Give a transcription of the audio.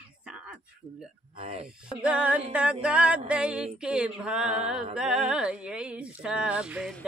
सांस फूला। गद गदई के भागा सब।